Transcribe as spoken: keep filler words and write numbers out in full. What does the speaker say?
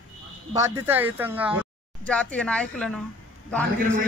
బాధ్యతాయుతంగా జాతీయ నాయకులను గాంధీజీ.